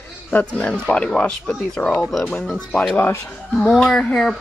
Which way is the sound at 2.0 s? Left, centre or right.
Centre.